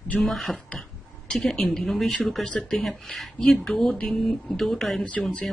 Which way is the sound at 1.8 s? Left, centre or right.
Centre.